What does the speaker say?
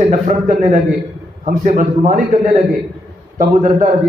नफरत करने लगे, हमसे बदगुमानी करने लगे। तो अबू दर्दा रज़ी।